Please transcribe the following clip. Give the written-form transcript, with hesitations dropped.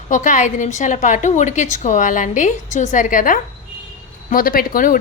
ఒక 5 నిమిషాల పాటు ఉడికించుకోవాలండి. చూసారు కదా, మూత పెట్టుకొని.